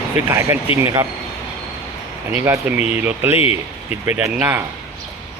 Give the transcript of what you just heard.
ซื้อขายกันจริงนะครับ อันนี้ก็จะมีโรตารี่ติดใบแดนหน้า